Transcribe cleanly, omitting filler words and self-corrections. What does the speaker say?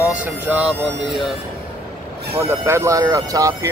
Awesome job on the bedliner up top here.